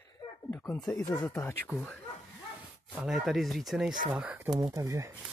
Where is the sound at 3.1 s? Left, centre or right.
Centre.